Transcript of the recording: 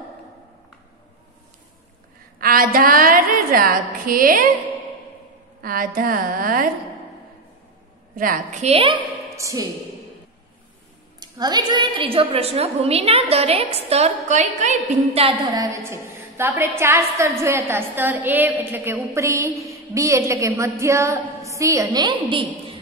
આધાર રાખે છે. હવે જોઈએ ત્રીજો પ્રશ્ન, ભૂમિના દરેક સ્તર કઈ કઈ ભિન્નતા ધરાવે છે? તો આપણે ચાર સ્તર જોયા હતા. સ્તર એ એટલે કે ઉપરી, બી એટલે કે મધ્ય, સી અને ડી.